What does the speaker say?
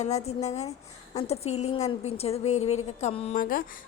ఎలా తిన్నా కానీ అంత ఫీలింగ్ అనిపించదు. వేడివేడిగా కమ్మగా.